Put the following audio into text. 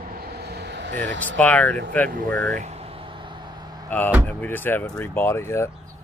It expired in February, and we just haven't rebought it yet.